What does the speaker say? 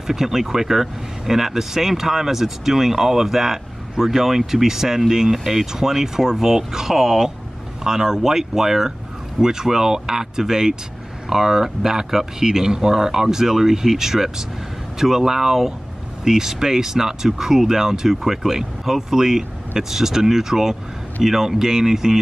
Significantly quicker. And at the same time as it's doing all of that, we're going to be sending a 24-volt call on our white wire, which will activate our backup heating or our auxiliary heat strips to allow the space not to cool down too quickly. Hopefully it's just a neutral, you don't gain anything,